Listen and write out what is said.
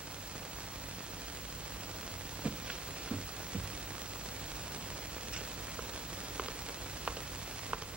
(no speech)